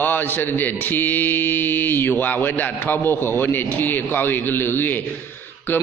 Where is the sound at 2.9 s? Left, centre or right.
Left.